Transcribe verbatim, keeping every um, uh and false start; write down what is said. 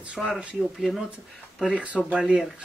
Șoară și eu plenuță, păre că s-o balerg.